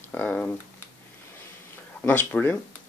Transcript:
And that's brilliant.